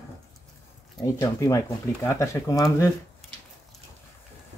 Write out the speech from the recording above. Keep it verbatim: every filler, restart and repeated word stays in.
Aici e un pic mai complicat, așa cum am zis.